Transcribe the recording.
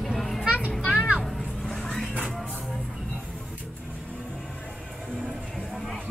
59